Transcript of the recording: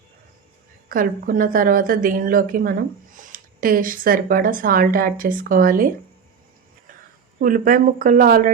కలుపుకున్న తర్వాత దీనిలోకి మనం టేస్ట్ సరిపడా సాల్ట్ యాడ్ చేసుకోవాలి. ఉల్లిపాయ ముక్కల్లో ఆల్రెడీ.